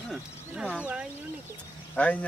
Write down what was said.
Ai.